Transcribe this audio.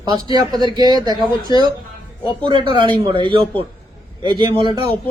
ফার্স্টে আপনাদেরকে দেখা হচ্ছে ওপোর একটা রানিং মডেল। এই যে ওপোর, এই যে মডেলটা ওপো।